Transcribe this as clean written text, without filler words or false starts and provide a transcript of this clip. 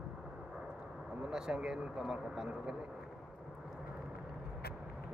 Amo na siyang ginpamangkutan ko gali.